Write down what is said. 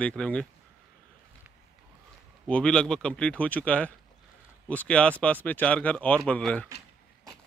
देख रहे होंगे, वो भी लगभग कंप्लीट हो चुका है। उसके आसपास में 4 घर और बन रहे हैं।